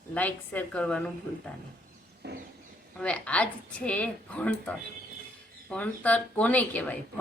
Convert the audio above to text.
Like, share કરવાનું ભૂલતા નહીં. હવે આજ છે ભણતર. ભણતર કોને કહેવાય?